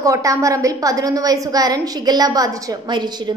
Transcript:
കോട്ടാമ്പറമ്പിൽ 11 വയസ്സുകാരൻ ഷിഗല്ല ബാധിച്ച് മരിച്ചിരുന്നു.